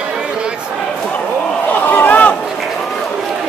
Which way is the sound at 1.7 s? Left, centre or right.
Left.